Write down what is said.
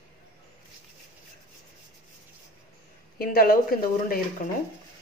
இந்த அளவுக்கு இந்த உருண்டை இருக்கணும்.